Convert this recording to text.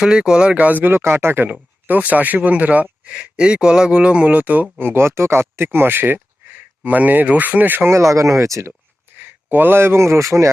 আসলে এই কলার গাছগুলো কাটা কেন? তো চাষি বন্ধুরা, এই কলাগুলো মূলত গত কার্তিক মাসে মানে রসুনের সঙ্গে লাগানো হয়েছিল। কলা এবং রসুন।